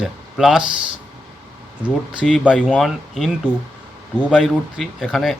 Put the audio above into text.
Plus root 3 by 1 into 2 by root 3। এখানে।